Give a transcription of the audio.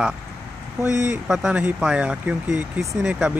कोई पता नहीं पाया, क्योंकि किसी ने कभी।